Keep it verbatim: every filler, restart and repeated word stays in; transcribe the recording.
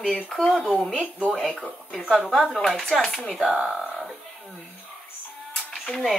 Milk, no meat, no egg. 밀가루가 들어가 있지 않습니다. 음, 좋네요.